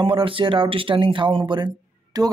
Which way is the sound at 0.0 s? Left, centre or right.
Right.